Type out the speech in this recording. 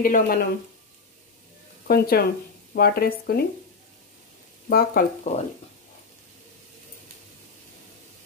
పిండిలో మనం కొంచెం వాటర్ వేసుకుని బాగా కలుపుకోవాలి.